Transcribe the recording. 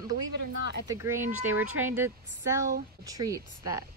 Believe it or not, at the Grange, they were trying to sell treats that